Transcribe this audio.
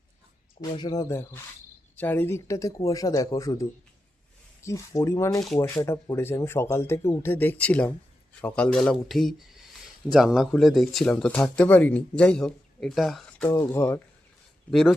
কুয়াশাটা দেখো, চারিদিকটাতে কুয়াশা দেখো শুধু, কি পরিমাণে কুয়াশাটা পড়েছে। আমি সকাল থেকে উঠে দেখছিলাম, সকালবেলা উঠেই জানলা খুলে দেখছিলাম, তো থাকতে পারিনি। যাই হোক, এটা তো ঘর বেরো।